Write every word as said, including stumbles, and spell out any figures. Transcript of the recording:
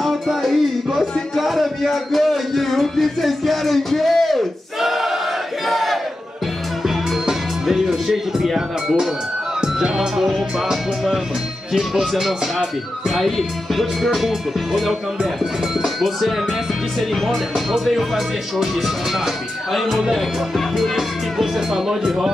Alta aí, igual esse cara, minha gangue, o que vocês querem ver? Sangue! Veio cheio de piada boa, já mandou um papo, mano, que você não sabe. Aí, eu te pergunto, ô Léo Cambé, você é mestre de cerimônia ou veio fazer show de stand-up? Aí, moleque, por isso que você falou de rock.